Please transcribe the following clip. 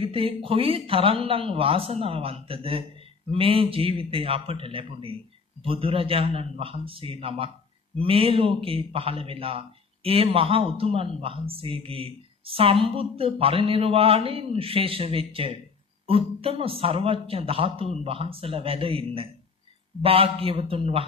ජීවිතේ කොයි තරම්නම් වාසනාවන්තද මේ ජීවිතය අපට ලැබුණේ. බුදුරජාණන් වහන්සේ නමක් මේ ලෝකේ පහළ වෙලා ඒ මහා උතුමන් වහන්සේගේ සම්බුද්ධ පරිනිර්වාණයෙන් ශේෂ වෙච්ච උත්තම සර්වඥ ධාතුන් වහන්සේලා වැඩ ඉන්න භාග්‍යවතුන්.